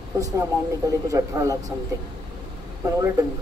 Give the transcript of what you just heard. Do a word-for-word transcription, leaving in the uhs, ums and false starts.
तो उसने अमाउंट निकाली कुछ अठारह लाख समथिंग। मैंने बोला डन।